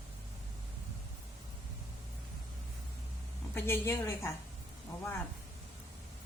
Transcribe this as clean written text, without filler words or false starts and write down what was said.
ไปเยอะๆเลยค่ะ เพราะว่า